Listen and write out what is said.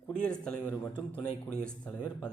குடியரசுத் தலைவர் மற்றும் துணை குடியரசுத் தலைவர்.